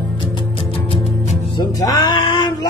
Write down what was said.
Sometimes.